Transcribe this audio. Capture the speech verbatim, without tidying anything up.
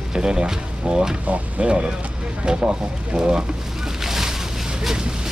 一个尔，无啊，哦，没有了，五百块，无啊。